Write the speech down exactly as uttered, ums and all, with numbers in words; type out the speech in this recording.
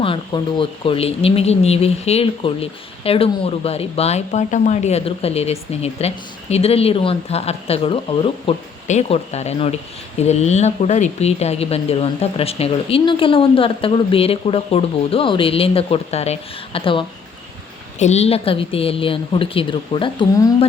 ಮಾಡಿಕೊಂಡು ಓದ್ಕೊಳ್ಳಿ, ನಿಮಗೆ ನೀವೇ ಹೇಳ್ಕೊಳ್ಳಿ. ಎರಡು ಮೂರು ಬಾರಿ ಬಾಯ್ಪಾಠ ಮಾಡಿ ಆದರೂ ಕಲೀರಿ ಸ್ನೇಹಿತರೆ. ಇದರಲ್ಲಿರುವಂತಹ ಅರ್ಥಗಳು ಅವರು ಕೊಟ್ಟೇ ಕೊಡ್ತಾರೆ. ನೋಡಿ, ಇದೆಲ್ಲ ಕೂಡ ರಿಪೀಟಾಗಿ ಬಂದಿರುವಂಥ ಪ್ರಶ್ನೆಗಳು. ಇನ್ನು ಕೆಲವೊಂದು ಅರ್ಥಗಳು ಬೇರೆ ಕೂಡ ಕೊಡ್ಬೋದು. ಅವರು ಎಲ್ಲಿಂದ ಕೊಡ್ತಾರೆ ಅಥವಾ ಎಲ್ಲ ಕವಿತೆಯಲ್ಲಿ ಹುಡುಕಿದರೂ ಕೂಡ ತುಂಬ.